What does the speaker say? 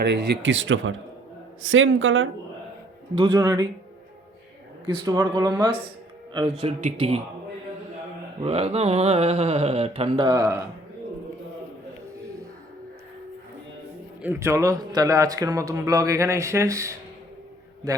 আর এই যে Christopher, same colour দুজনেরই, ক্রিস্টোফার কলম্বাস আর হচ্ছে টিকটিকি, ওরা একদম ঠান্ডা। চলো তাহলে আজকের মতন ব্লগ এখানেই শেষ।